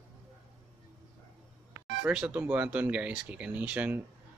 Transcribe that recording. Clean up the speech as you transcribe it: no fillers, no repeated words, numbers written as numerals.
First atong buhaton guys kay kani siyang